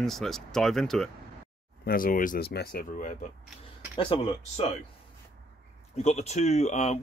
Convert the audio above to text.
Let's dive into it. As always, there's mess everywhere, but let's have a look. So we've got the two.